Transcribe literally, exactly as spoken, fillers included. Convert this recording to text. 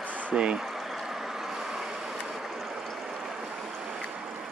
Let's see.